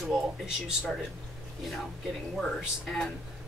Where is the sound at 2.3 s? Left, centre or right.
Centre.